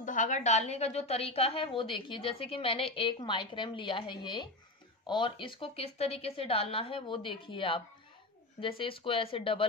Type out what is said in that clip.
धागा डालने का जो तरीका है वो देखिए, जैसे कि मैंने एक माइक्रेम लिया है ये, और इसको किस तरीके से डालना है वो देखिए आप। जैसे इसको ऐसे डबल